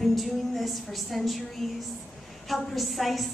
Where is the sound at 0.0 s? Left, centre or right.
Centre.